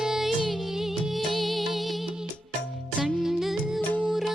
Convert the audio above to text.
கண்ணு.